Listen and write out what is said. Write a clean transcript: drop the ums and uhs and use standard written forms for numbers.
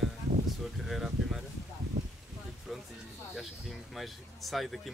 A sua carreira à primeira. E pronto, e acho que vim muito mais, saio daqui.